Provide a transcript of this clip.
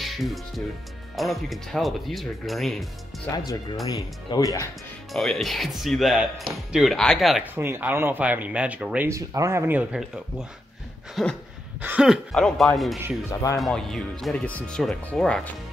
Shoes, dude. I don't know if you can tell, but these are green. Sides are green. Oh yeah. Oh yeah, you can see that. Dude, I got to clean. I don't know if I have any magic erasers. I don't have any other pairs. What? I don't buy new shoes. I buy them all used. You got to get some sort of Clorox.